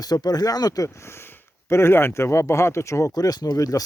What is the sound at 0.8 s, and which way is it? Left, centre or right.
Speech, left.